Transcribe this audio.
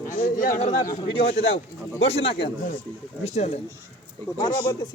Video হতে দাও, বসে না কেন? বারবার বলতেছি।